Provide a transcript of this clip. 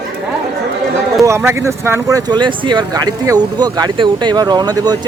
তো আমরা কিন্তু স্নান করে চলে এসেছি, এবার গাড়ি থেকে উঠবো, গাড়িতে উঠে এবার রওনা দেবো হচ্ছে।